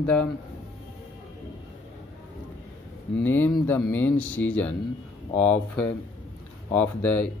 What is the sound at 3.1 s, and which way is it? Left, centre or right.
Speech, centre.